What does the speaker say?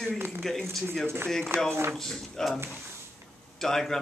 You can get into your big old diagram.